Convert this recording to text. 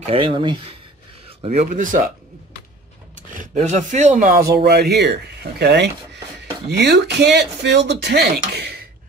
Okay, let me open this up. There's a fill nozzle right here, okay? You can't fill the tank.